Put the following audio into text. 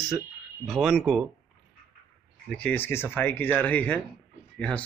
इस भवन को देखिए, इसकी सफाई की जा रही है। यहाँ।